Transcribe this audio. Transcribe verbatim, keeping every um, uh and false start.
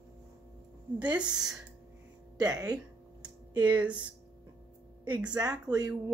This day is exactly